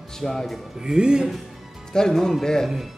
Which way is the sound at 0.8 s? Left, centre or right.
Centre.